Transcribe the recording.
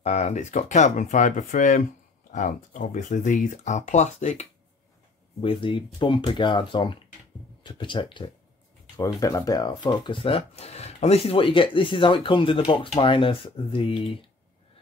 And it's got carbon fibre frame, and obviously these are plastic with the bumper guards on to protect it. So we've got a bit out of focus there. And this is what you get. This is how it comes in the box minus the